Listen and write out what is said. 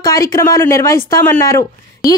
కార్యక్రమాలు నిర్వహిస్తామన్నారు. ఈ